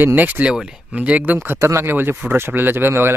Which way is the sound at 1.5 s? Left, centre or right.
Right.